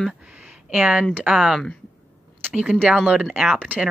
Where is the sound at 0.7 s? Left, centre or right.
Right.